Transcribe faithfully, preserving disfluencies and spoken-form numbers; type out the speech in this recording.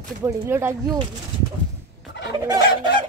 बड़ी लड़ाई होगी। लड़ाई।